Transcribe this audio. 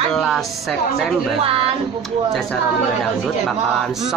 11 September Caca Romeo Dangdut bakalan.